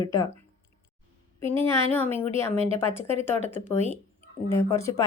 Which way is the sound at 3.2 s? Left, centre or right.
Centre.